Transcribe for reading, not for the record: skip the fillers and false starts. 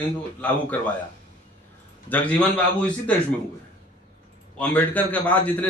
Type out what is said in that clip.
लागू करवाया। जगजीवन बाबू इसी देश में हुए। अम्बेडकर के बाद जितने।